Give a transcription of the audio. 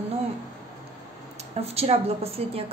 Но вчера была последняя.